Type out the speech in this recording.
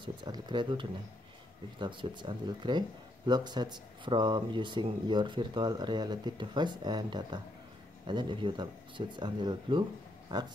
Switch until gray to the next. If you tap switch until gray, block sites from using your virtual reality device and data. And then if you tap switch until blue, ask.